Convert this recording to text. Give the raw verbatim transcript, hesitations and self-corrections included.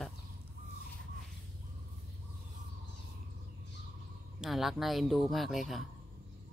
น่ารักน่าเอ็นดูมากเลยค่ะ